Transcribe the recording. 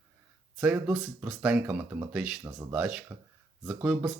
Це є досить простенька математична задачка, з якою без